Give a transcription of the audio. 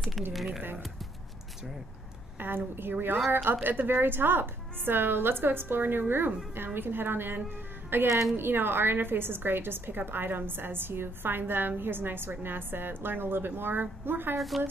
You can do anything. That's right. And here we are up at the very top. So let's go explore a new room, and we can head on in. Again, you know, our interface is great. Just pick up items as you find them. Here's a nice written asset. Learn a little bit more hieroglyphs.